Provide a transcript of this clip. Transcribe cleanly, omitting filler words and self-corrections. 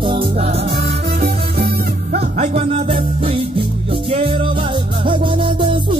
Conga. I wanna dance with you, yo quiero bailar. I wanna dance.